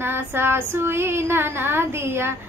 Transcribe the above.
सासुई ननदिया।